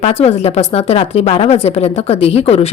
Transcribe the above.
5 वाजल्यापासून ते रात्री 12 वाजेपर्यंत कधीही करू शकता.